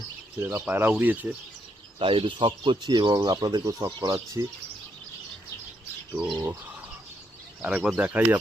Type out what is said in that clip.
ছেলেরা পায়রা উড়িয়েছে, তাই একটু শখ করছি এবং আপনাদেরকেও শখ করাচ্ছি। তো আরেকবার দেখাই।